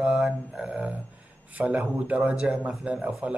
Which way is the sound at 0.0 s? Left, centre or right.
Centre.